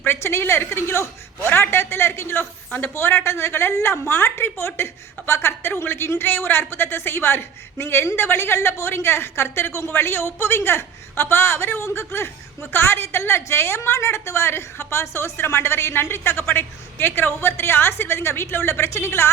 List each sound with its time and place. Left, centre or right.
0.0 s a woman's voice: left